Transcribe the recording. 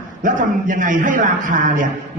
แล้วทำยังไงให้ราคาเนี่ย